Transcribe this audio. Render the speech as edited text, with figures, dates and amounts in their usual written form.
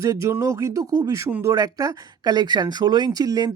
জন্যও কিন্তু খুবই সুন্দর একটা কালেকশন। 16 ইঞ্চির লেন্থ।